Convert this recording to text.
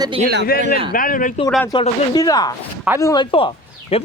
இதே பேனர் வைக்கக்கூடாதுன்னு சொல்கிறது நீதான், அதுவும் வைப்போம்.